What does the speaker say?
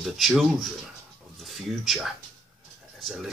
The children of the future. As a little.